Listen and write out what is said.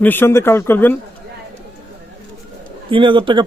নিঃসন্দেহে কালেক্ট করবেন। 3000 টাকা।